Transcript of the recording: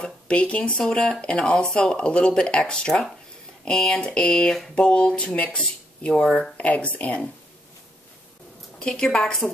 Baking soda and also a little bit extra, and a bowl to mix your eggs in. Take your box of